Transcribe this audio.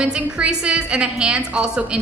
Increases and the hands also